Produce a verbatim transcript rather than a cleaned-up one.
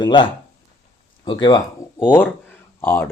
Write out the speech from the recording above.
ஓகேங்களா? ஓகேவா? ஓர் ஆடு.